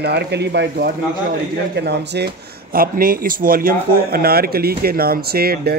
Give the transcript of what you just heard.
Anarkali bye दुआ तमीशा original के नाम से आपने इस वॉल्यूम को अनारकली के नाम से।